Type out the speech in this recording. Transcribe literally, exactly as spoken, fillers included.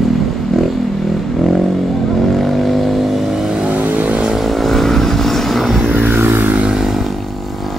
(no speech)